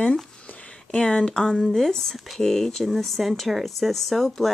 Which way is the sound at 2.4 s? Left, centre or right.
Centre.